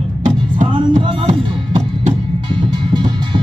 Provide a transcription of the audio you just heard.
사는가 말이요.